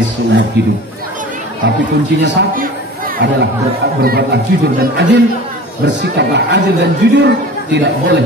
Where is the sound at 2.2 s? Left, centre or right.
Right.